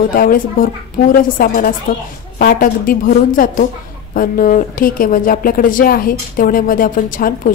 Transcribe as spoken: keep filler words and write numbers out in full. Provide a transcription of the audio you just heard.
त्यावेळेस भरपूर असं सामान असतं, पाट अगदी भरून जातो. पण ठीक आहे, म्हणजे आपल्याकडे जे आहे तेवढ्यामध्ये आपण छान पूजा.